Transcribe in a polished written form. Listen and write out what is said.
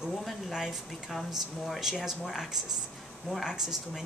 A woman's life becomes more, she has more access to many.